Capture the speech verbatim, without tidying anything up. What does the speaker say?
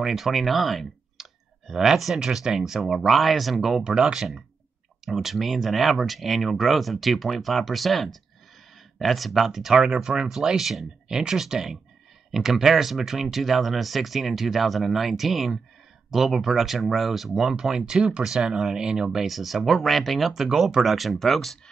twenty twenty-nine. So that's interesting. So a rise in gold production, which means an average annual growth of two point five percent. That's about the target for inflation. Interesting. In comparison between two thousand sixteen and two thousand nineteen, global production rose one point two percent on an annual basis. So we're ramping up the gold production, folks.